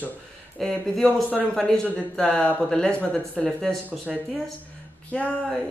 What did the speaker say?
Επειδή όμως τώρα εμφανίζονται τα αποτελέσματα της τελευταίας 20ετίας, πια.